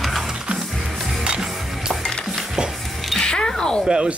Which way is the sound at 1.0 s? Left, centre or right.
Centre.